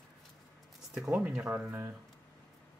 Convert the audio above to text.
Стекло минеральное.